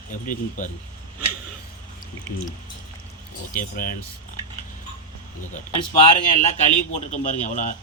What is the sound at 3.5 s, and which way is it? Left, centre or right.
Speech, left.